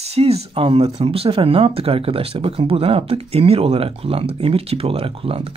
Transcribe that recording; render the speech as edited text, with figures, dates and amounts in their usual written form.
Siz anlatın. Bu sefer ne yaptık arkadaşlar? Bakın burada ne yaptık? Emir olarak kullandık. Emir kipi olarak kullandık.